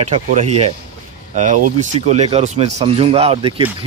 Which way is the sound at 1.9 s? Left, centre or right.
Right.